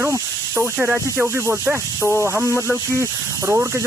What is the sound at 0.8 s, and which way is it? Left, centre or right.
Speech, centre.